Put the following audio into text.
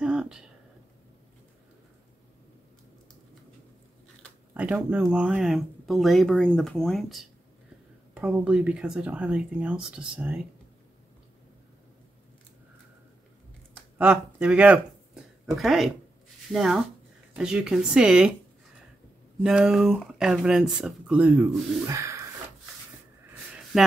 That. I don't know why I'm belaboring the point. Probably because I don't have anything else to say. Ah, there we go. Okay. Now, as you can see, no evidence of glue. Now,